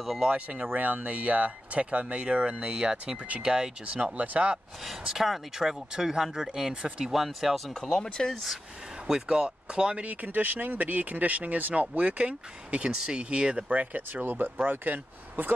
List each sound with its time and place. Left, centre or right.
0.0 s speech: centre
0.3 s speech: right
3.8 s speech: right
4.8 s speech: centre; by 7.1 s right
7.1 s speech: centre
7.7 s speech: centre
9.0 s speech: centre
10.0 s speech: right
12.9 s speech: right
13.7 s speech: right